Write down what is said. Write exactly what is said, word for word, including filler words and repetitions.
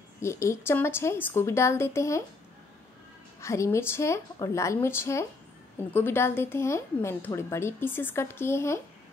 ये एक चम्मच है, इसको भी डाल देते हैं। हरी मिर्च है और लाल मिर्च है, इनको भी डाल देते हैं। मैंने थोड़े बड़े पीसेस कट किए हैं।